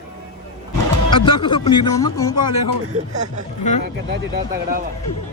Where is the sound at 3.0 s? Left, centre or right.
Centre.